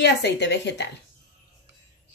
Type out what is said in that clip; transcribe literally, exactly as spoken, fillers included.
Y aceite vegetal.